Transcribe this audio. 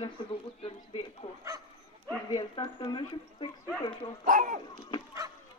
Lessebo Ortens BK. Vi ber startnummer 26, 27, 28.